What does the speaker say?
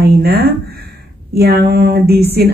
Aina yang di scene.